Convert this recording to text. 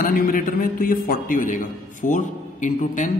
Numerator में, तो ये 40 हो जाएगा, 4 इंटू 10।